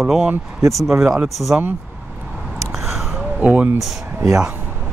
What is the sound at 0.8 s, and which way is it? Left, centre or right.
Speech, right.